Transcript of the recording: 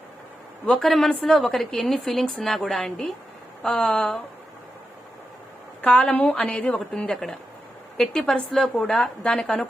ఒకరి మనసులో ఒకరికి ఎన్ని ఫీలింగ్స్ ఉన్నా కూడా అండి, కాలము అనేది ఒకటి ఉంది అక్కడ. ఎట్టి పరిస్థితిలో కూడా దానికి.